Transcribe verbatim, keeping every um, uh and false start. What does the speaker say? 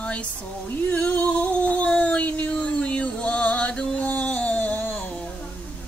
I saw you, I knew you were the one.